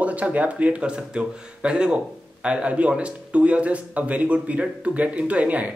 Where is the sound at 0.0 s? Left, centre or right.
Right.